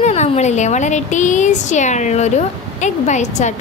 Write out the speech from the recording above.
ഇന്ന് നമ്മളില്ലേ വളരെ ടേസ്റ്റിയായുള്ളൊരു egg byte.